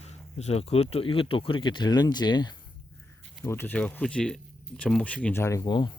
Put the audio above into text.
그래서 그것도 이것도 그렇게 될는지, 이것도 제가 후지 접목시킨 자리고.